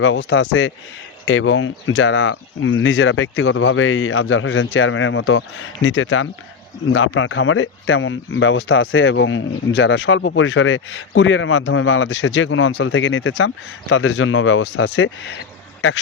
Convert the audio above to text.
ব্যবস্থা আছে এবং যারা নিজেরা ব্যক্তিগতভাবে এই আফজাল হোসেন চেয়ারম্যানের মতো নিতে চান আপনার খামারে, তেমন ব্যবস্থা আছে। এবং যারা স্বল্প পরিসরে কুরিয়ারের মাধ্যমে বাংলাদেশের যে কোনো অঞ্চল থেকে নিতে চান তাদের জন্য ব্যবস্থা আছে।